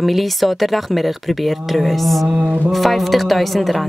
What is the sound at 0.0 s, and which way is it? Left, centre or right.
A woman's voice, centre.